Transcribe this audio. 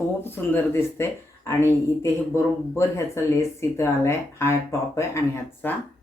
खूप सुंदर दिसते. आणि इथे हे बरोबर ह्याचा लेस इथं आलाय. हा टॉप आहे आणि ह्याचा.